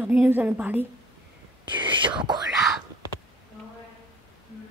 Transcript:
Aujourd'hui, nous allons parler du chocolat.